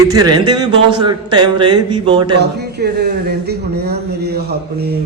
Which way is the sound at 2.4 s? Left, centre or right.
Right.